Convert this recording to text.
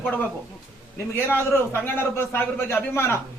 ಕೊಡಬೇಕು. ನಿಮ್ಗೇನಾದ್ರೂ ಸಂಗಣ್ಣರ ಸಾಹೇಬ್ರ ಬಗ್ಗೆ ಅಭಿಮಾನ.